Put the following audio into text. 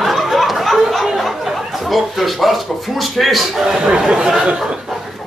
Dr. Schwarzkopf Fußkäs.